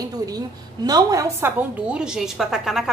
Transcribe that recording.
Durinho. Não é um sabão duro, gente, pra tacar na cabeça.